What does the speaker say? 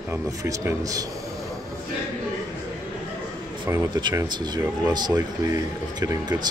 On the free spins. Fine with the chances you have less likely of getting good.